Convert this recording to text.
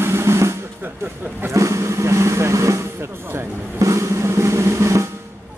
Świadczenie.